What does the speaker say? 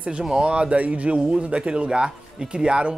De moda e de uso daquele lugar e criaram.